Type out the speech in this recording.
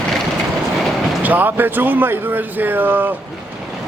자, 앞에 조금만 이동해 주세요.